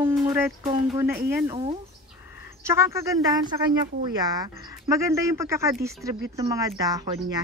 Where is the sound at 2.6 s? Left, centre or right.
Centre.